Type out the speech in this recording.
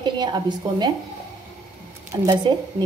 के लिए अब इसको मैं अंदर से।